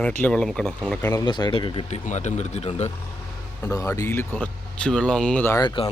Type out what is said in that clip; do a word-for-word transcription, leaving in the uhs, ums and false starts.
കിണറ്റിലെ വെള്ളം കണ്ടോ, നമ്മുടെ കിണറിന്റെ സൈഡൊക്കെ കിട്ടി മാറ്റം വരുത്തിയിട്ടുണ്ട്. കണ്ടോ, അടിയിൽ കുറച്ച് വെള്ളം അങ്ങ് താഴെ കാണാം.